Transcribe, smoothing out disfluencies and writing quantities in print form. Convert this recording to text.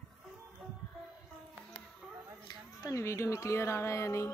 पता नहीं वीडियो में क्लियर आ रहा है या नहीं।